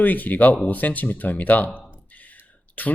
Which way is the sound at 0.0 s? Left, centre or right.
Left.